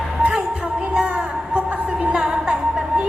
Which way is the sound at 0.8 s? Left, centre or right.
Right.